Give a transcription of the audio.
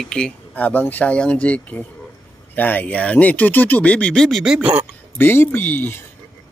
Jeki, abang sayang Jeki. Sayang. Nih, cucu, cucu, baby, baby, baby. Baby.